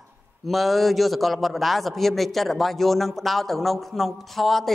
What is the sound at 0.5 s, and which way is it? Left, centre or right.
A man's voice, centre.